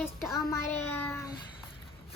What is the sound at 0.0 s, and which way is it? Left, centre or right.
Child singing, centre.